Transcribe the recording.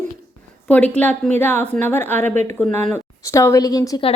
పొడి క్లాత్ మీద half an hour ఆరబెట్టుకున్నాను. Stove వెలిగించి.